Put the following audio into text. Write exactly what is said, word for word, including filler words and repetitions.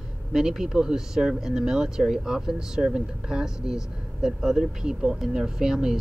Many people who serve in the military often serve in capacities that other people in their families.